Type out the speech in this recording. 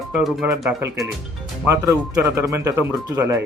तात्काळ रुग्णालयात दाखल केले. मात्र उपचारादरम्यान त्याचा मृत्यू झाला आहे.